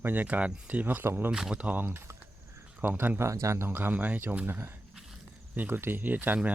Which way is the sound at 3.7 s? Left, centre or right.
Right.